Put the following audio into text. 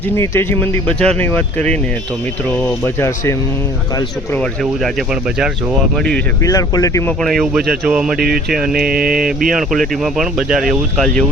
આજની તેજી મંદી બજારની વાત કરીને તો મિત્રો, બજાર સેમ કાલ શુક્રવાર જેવું જ આજે પણ બજાર જોવા મળ્યું છે. પિલાર ક્વોલિટીમાં પણ એવું બજાર જોવા મળી રહ્યું છે અને બિયારણ ક્વોલિટીમાં પણ બજાર એવું જ કાલ જેવું.